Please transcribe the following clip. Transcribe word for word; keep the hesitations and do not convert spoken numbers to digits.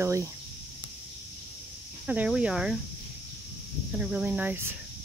There we are. Got a really nice